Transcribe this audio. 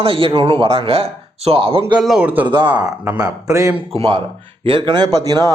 இயக்குநர்களும் வராங்க. ஸோ அவங்களில் ஒருத்தர் தான் நம்ம பிரேம்குமார். ஏற்கனவே பார்த்தீங்கன்னா